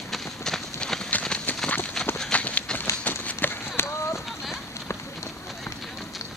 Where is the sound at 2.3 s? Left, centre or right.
Left.